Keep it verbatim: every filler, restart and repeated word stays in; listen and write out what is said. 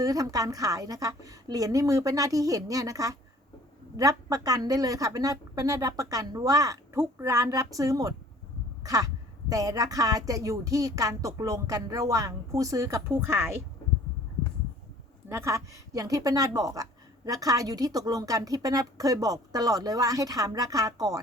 อทำการขายนะคะ เหรียญในมือป้านาที่เห็นเนี่ยนะคะ รับประกันได้เลยค่ะป้านาป้านารับประกันว่าทุกร้านรับซื้อหมด ค่ะ แต่ราคาจะอยู่ที่การตกลงกันระหว่างผู้ซื้อกับผู้ขาย นะคะ อย่างที่ป้านาบอกอะราคาอยู่ที่ตกลงกันที่ป้านาเคยบอกตลอดเลยว่าให้ถามราคาก่อน